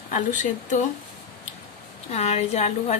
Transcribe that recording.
আলু সেদ্ধ আর এই যে আলু ভাজা।